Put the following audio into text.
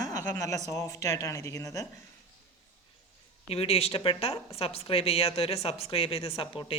അകം നല്ല സോഫ്റ്റായിട്ടാണ് ഇരിക്കുന്നത്. ഈ വീഡിയോ ഇഷ്ടപ്പെട്ട സബ്സ്ക്രൈബ് ചെയ്യാത്തവർ സബ്സ്ക്രൈബ് ചെയ്ത് സപ്പോർട്ട്.